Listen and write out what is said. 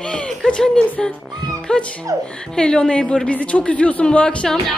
Kaç annem sen. Kaç. Hello Neighbor, bizi çok üzüyorsun bu akşam.